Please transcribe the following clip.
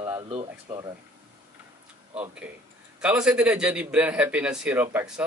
Lalu explorer. Oke. Kalau saya tidak jadi brand happiness hero Paxel,